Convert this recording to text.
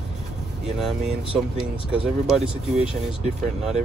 You know what I mean? Some things, because everybody's situation is different. Not